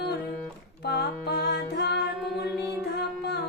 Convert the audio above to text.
পা পা ধা কোমল নি ধা পা।